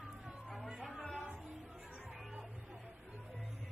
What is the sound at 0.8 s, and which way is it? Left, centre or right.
Music, centre.